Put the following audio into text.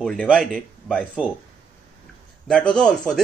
Whole divided by 4. That was all for this.